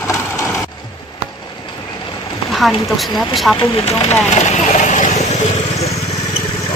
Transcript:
ꯅꯍꯥꯟꯒꯤ ꯇꯧꯁꯟꯅ ꯄꯩꯁꯥ ꯄꯨꯈꯤꯕꯗꯣ ꯑꯃꯨꯛ ꯂꯥꯛꯑꯦ꯫